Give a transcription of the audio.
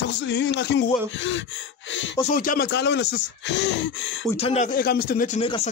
Ingxaki nguwe. Osowutya amacala wena sisi. Uyithanda eka Mr Net neka.